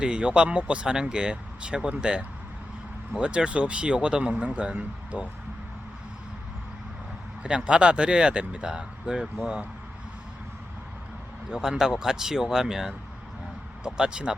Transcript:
욕 안 먹고 사는 게 최고인데 뭐 어쩔 수 없이 욕 얻어 먹는 건 또 그냥 받아들여야 됩니다. 그걸 뭐 욕한다고 같이 욕하면 똑같이.